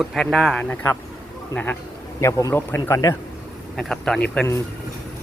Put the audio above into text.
แพนด้านะครับ นะฮะเดี๋ยวผมลบเพิ่นก่อนเด้อ นะครับ ตอนนี้เพิ่น